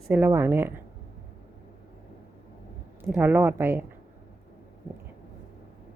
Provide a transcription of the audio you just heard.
เส้นระหว่างเนี้ย ที่เราลอดไป